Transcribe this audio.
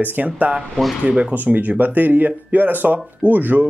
esquentar, quanto que ele vai consumir de bateria. E olha só, o jogo.